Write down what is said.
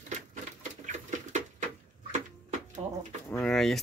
Ahí está.